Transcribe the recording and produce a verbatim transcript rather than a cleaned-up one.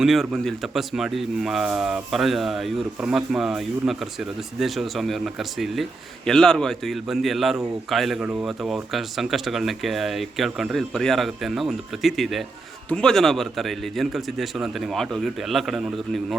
ಮುನಿಯವ್ರು ಬಂದು ಇಲ್ಲಿ ತಪಸ್ಸು ಮಾಡಿ ಮಾ ಪರ ಇವರು ಪರಮಾತ್ಮ ಇವ್ರನ್ನ ಕರೆಸಿರೋದು, ಸಿದ್ದೇಶ್ವರ ಸ್ವಾಮಿಯವ್ರನ್ನ ಕರೆಸಿ ಇಲ್ಲಿ ಎಲ್ಲರಿಗೂ ಆಯಿತು. ಇಲ್ಲಿ ಬಂದು ಎಲ್ಲರೂ ಕಾಯಿಲೆಗಳು ಅಥವಾ ಅವ್ರ ಕ ಸಂಕಷ್ಟಗಳನ್ನ ಕೇಳ್ಕೊಂಡ್ರೆ ಇಲ್ಲಿ ಪರಿಹಾರ ಆಗುತ್ತೆ ಅನ್ನೋ ಒಂದು ಪ್ರತೀತಿ ಇದೆ. ತುಂಬ ಜನ ಬರ್ತಾರೆ ಇಲ್ಲಿ. ಜೇನುಕಲ್ ಸಿದ್ದೇಶ್ವರ ಅಂತ ನೀವು ಆಟೋ ಗೀಟೋ ಎಲ್ಲ ಕಡೆ ನೋಡಿದ್ರು ನೀವು.